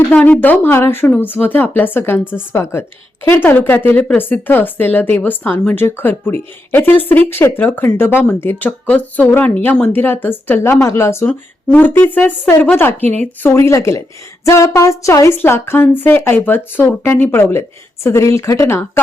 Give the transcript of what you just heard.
आणि the Maharashtra news मध्ये आपल्या सगळ्यांचं स्वागत. खेड तालुक्यातील प्रसिद्ध असलेलं देवस्थान म्हणजे खरपुडी येथील श्री क्षेत्र खंडोबा मंदिर. चक्क चोरांनी या मंदिरातच टल्ला मारला असून मूर्तीचे सर्व दागिने चोरीला गेलेत. जवळपास 40 लाखांचे ऐवज चोरट्यांनी पळवलेत. सदरील घटना.